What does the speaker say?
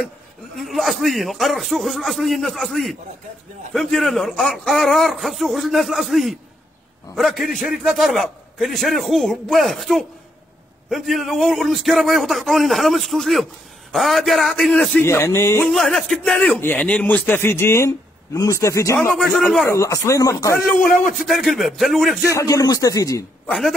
الأصليين، القرار خصو يخرج الأصليين، الناس الأصليين، فهمتي؟ لا القرار خصو يخرج الناس الأصليين. راه كاين اللي شاري ثلاثة أربعة، كاين اللي شاري خوه باه اختو، فهمتي؟ والمسكين راه بغا يضغطوني، حنا ما نسكتوش ليهم. هادي راه عطينا سيدنا، يعني والله لا سكتنا ليهم. يعني المستفيدين الأصليين ما بقاوش. الأول هو تسد عليك الباب، انت الأول. شحال ديال المستفيدين؟ احنا.